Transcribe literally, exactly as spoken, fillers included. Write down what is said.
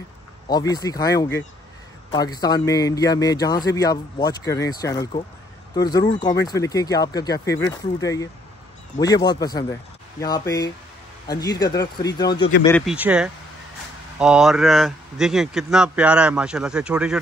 Obviously खाए होंगे पाकिस्तान में, इंडिया में, जहाँ से भी आप वॉच कर रहे हैं इस चैनल को, तो ज़रूर कमेंट्स में लिखें कि आपका क्या फेवरेट फ्रूट है। ये मुझे बहुत पसंद है। यहाँ पे अंजीर का दरख्त ख़रीद रहा हूँ जो कि मेरे पीछे है, और देखें कितना प्यारा है माशाल्लाह से, छोटे छोटे।